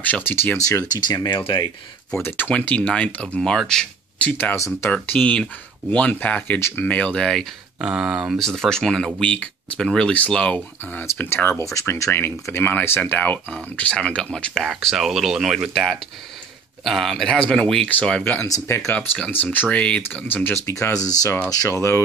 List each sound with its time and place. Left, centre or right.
0.0 s speech: left
0.9 s speech: left
2.2 s speech: left; by 3.8 s centre
4.2 s speech: left
4.6 s speech: left
4.9 s speech: centre
7.8 s speech: centre
8.4 s speech: centre
11.0 s speech: left
11.6 s speech: left; by 20.4 s centre
20.4 s speech: left
21.6 s speech: left